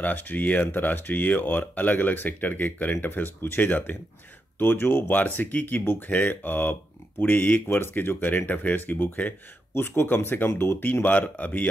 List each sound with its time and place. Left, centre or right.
0.0 s speech: left